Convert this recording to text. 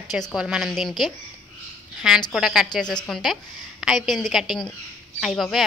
చేసుకోవాలి మనం దీనికి. హ్యాండ్స్ కూడా కట్ చేసేసుకుంటే అయిపోయింది కటింగ్. అయ్యి బాబాయ్.